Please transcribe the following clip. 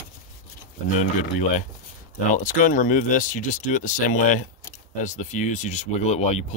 A known good relay. Now let's go ahead and remove this. You just do it the same way as the fuse. You just wiggle it while you pull.